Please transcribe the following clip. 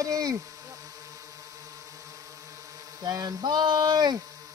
Ready? Stand by.